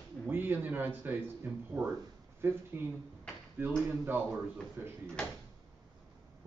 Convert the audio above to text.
We in the United States import $15 billion of fish a year.